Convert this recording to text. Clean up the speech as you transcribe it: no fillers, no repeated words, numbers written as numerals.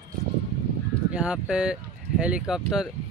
यहाँ पे हेलीकॉप्टर।